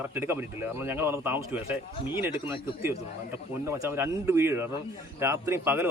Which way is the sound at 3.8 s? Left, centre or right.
Centre.